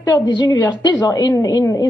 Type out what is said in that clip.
Des universités, ils ont une